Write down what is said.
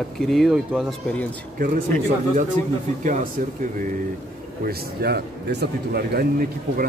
Adquirido y toda esa experiencia. ¿Qué responsabilidad significa hacerte de, pues ya, de esta titularidad en un equipo grande?